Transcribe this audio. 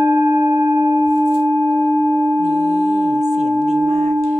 นี่เสียงดีมาก